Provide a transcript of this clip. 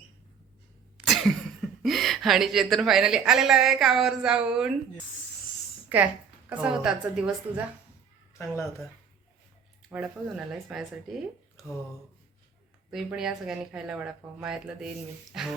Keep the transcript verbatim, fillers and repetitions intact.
आणि चेतन फायनली आलेला आहे कामावर जाऊन. काय, कसा होता आजचा दिवस तुझा? चांगला होता. वडापाव घेऊन आलायस माझ्यासाठी? हो. तुम्ही पण या सगळ्यांनी खायला वडापाव, मायातला देईन मी.